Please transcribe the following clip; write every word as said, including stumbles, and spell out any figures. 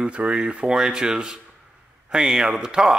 three, four inches hanging out of the top.